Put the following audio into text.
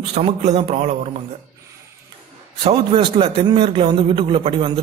ஸ்டமக்கில் தான் ப்ராப்ளம் வரும். அங்கே சவுத் வெஸ்ட்டில் தென்மேற்கில் வந்து வீட்டுக்குள்ளே படி வந்து.